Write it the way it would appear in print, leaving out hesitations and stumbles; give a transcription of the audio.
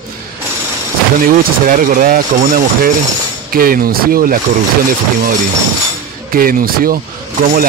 Susana Higuchi será recordada como una mujer que denunció la corrupción de Fujimori, que denunció cómo la